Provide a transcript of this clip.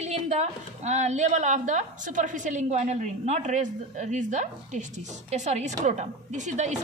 In the level of the superficial inguinal ring, not reach the testis. Sorry, scrotum. This is the